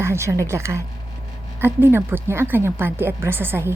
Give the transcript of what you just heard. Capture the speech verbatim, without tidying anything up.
Dahan siyang naglakad at dinampot niya ang kanyang panty at bra sa sahig.